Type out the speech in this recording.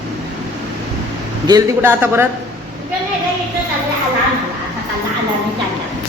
गेलती कुठं आता परत? कुठं नाही रे, इथं चालले, आला आला आता चालला, आला नाही चालला.